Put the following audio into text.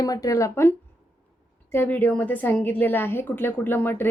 Material आपण त्या व्हिडिओमध्ये सांगितलेलं आहे, कुठलं कुठलं मटेरियल.